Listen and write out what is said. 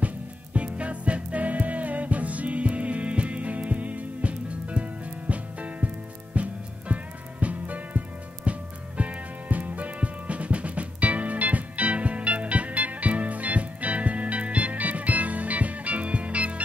行かせてほしい。